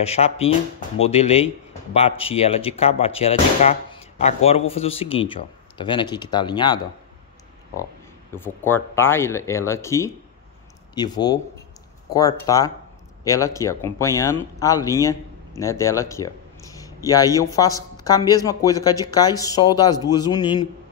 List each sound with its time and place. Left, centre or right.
0.0 s speech: left
8.3 s speech: centre